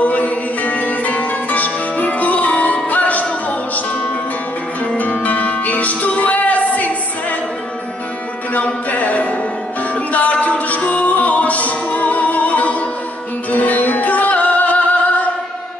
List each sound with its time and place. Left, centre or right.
0.0 s music: left
8.5 s music: left